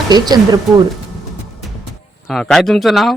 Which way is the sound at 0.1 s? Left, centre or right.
Centre.